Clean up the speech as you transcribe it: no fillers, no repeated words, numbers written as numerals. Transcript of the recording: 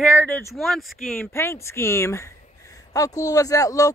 Heritage 1 scheme, paint scheme. How cool was that look?